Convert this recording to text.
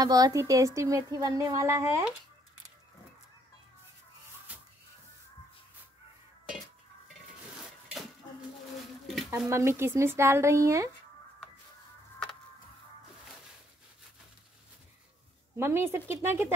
बहुत ही टेस्टी मेथी बनने वाला है। अब मम्मी किशमिश डाल रही हैं। मम्मी ये सब कितना कितना?